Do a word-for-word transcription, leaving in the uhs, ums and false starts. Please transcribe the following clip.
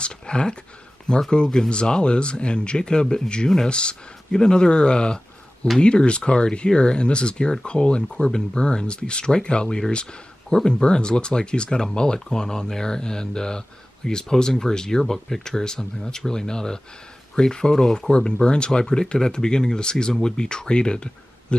Pack, Marco Gonzalez and Jacob Junis. We get another uh, leaders card here, and this is Gerrit Cole and Corbin Burnes, the strikeout leaders. Corbin Burnes looks like he's got a mullet going on there, and uh, like he's posing for his yearbook picture or something. That's really not a great photo of Corbin Burnes, who I predicted at the beginning of the season would be traded.